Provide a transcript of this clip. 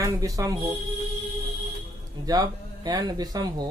n विषम हो, जब n विषम हो।